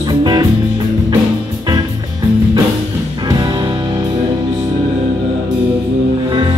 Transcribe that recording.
When you said I love.